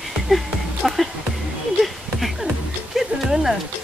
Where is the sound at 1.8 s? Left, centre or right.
Centre.